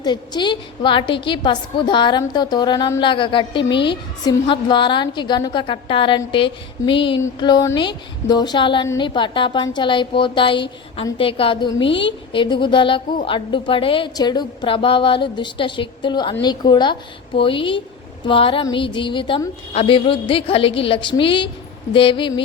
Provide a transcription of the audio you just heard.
తెచ్చి వాటికి పసుపు దారంతో తోరణంలాగా కట్టి మీ సింహద్వారానికి గనుక కట్టారంటే మీ ఇంట్లోని దోషాలన్నీ పటాపంచలైపోతాయి. అంతేకాదు, మీ ఎదుగుదలకు అడ్డుపడే చెడు ప్రభావాలు, దుష్ట శక్తులు అన్నీ కూడా పోయి ద్వారా మీ జీవితం అభివృద్ధి కలిగి లక్ష్మీదేవి మీ.